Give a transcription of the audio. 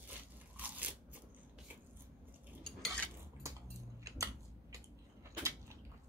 (no speech)